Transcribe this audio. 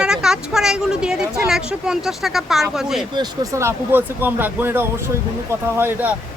কাজ করা এগুলো দিয়ে দিচ্ছেন 150 টাকা পার গজে। রিকোয়েস্ট করছেন, আপু বলছে কম রাখবো, এটা অবশ্যই কোনো কথা হয় এটা।